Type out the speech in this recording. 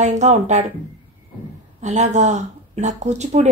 ఉంటాడు. అలాగా, నాకు కూచిపూడి.